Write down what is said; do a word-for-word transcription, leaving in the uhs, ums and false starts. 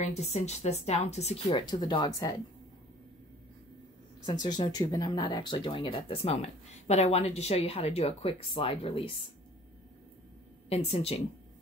Going to cinch this down to secure it to the dog's head. Since there's no tubing, I'm not actually doing it at this moment. But I wanted to show you how to do a quick slide release and cinching.